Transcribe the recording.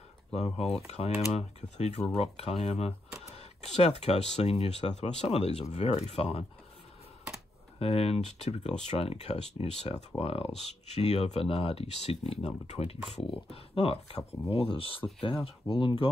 Blowhole at Kiama, Cathedral Rock, Kiama, South Coast Scene, New South Wales. Some of these are very fine. And typical Australian Coast, New South Wales, Giovanardi, Sydney, number 24. Oh, a couple more that have slipped out. Wollongong.